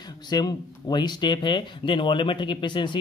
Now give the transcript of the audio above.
Same वही step है। Then volumetric efficiency.